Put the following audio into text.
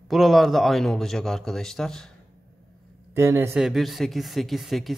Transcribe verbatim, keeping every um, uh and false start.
Buralarda aynı olacak arkadaşlar. D N S bir sekiz sekiz sekiz.